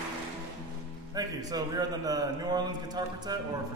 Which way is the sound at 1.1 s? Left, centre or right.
Centre.